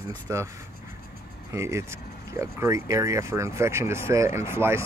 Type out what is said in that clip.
And stuff. It's a great area for infection to set and flies.